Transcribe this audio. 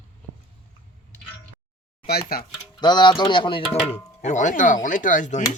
পয়সা। দাদা, দাদা, দাওনি এখন, এটা দাওনি, এটা অনেকটা অনেকটা রাইস দাওনি।